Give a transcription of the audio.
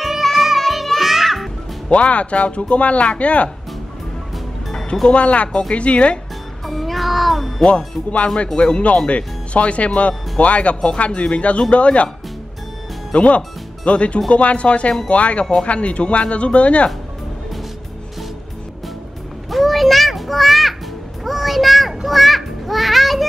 Wow, chào chú công an Lạc nhá. Chú công an Lạc có cái gì đấy? Ống nhòm. Wow, chú công an hôm nay có cái ống nhòm để soi xem có ai gặp khó khăn gì mình ra giúp đỡ nhỉ? Đúng không? Rồi thì chú công an soi xem có ai gặp khó khăn thì chú công an ra giúp đỡ nhá. Ui nặng quá. Ui nặng quá. Có ai